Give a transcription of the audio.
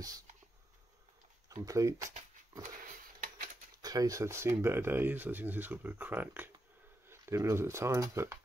Complete. Case had seen better days. As you can see, it's got a bit of a crack. Didn't realise at the time, but